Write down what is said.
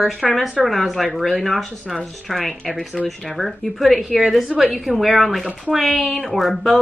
First trimester when I was like really nauseous and I was just trying every solution ever. You put it here. This is what you can wear on like a plane or a boat.